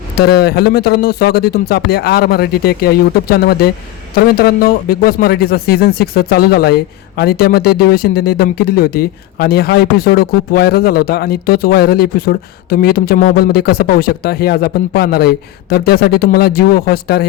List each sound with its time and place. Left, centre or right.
0.2 s speech: left